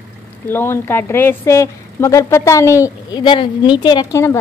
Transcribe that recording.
Loan का dress है, मगर पता नहीं इधर नीचे रखे ना।